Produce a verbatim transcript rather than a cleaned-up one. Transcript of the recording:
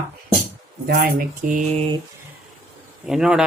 இதான் இன்னைக்கு என்னோட.